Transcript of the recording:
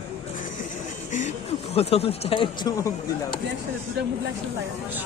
প্রথম চায়ে চুমুক দিলাম। একসাথে দুটা মুখ একসাথে লাগে।